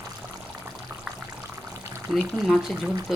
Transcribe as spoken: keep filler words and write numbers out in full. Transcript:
দেখুন মাছের ঝোল।